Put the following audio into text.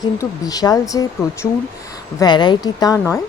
কিন্তু বিশাল যে প্রচুর ভ্যারাইটি তা নয়।